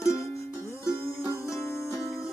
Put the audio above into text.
(no speech)